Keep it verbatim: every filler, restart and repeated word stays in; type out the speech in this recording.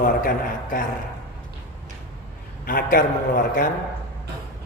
Mengeluarkan akar. Akar mengeluarkan.